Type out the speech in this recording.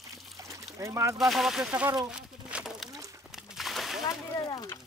এই মাছ বাঁচাবার চেষ্টা করো।